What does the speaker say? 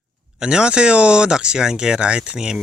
안녕하세요. 낚시관계 라이트닝입니다.